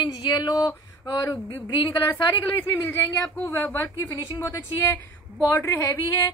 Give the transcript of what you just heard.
Yellow और green colour, सारे colour इसमें मिल जाएंगे आपको। वर्क की फिनिशिंग बहुत अच्छी है, बॉर्डर हैवी है।